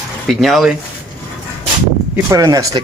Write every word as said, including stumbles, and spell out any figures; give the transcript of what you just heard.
Підняли і перенесли.